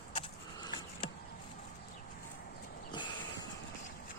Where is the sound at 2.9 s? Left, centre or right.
Centre.